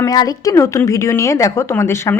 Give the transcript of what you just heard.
আমি আরেকটি নতুন ভিডিও নিয়ে দেখো তোমাদের সামনে।